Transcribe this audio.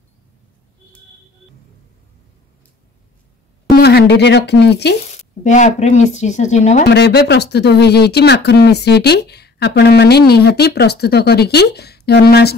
ମୁଁ ହାଣ୍ଡିରେ ରଖିନେଇଛି। ଏବେ ୟା ଉପରେ ମିଶ୍ରି ସଜେଇ ନେବା। ଆମର ଏବେ ପ୍ରସ୍ତୁତ ହୋଇଯାଇଛି ମାଖନ ମିଶ୍ରିଟି। ଆପଣମାନେ ନିହାତି ପ୍ରସ୍ତୁତ କରିକି ଜନ୍ମାଷ୍ଟମୀ।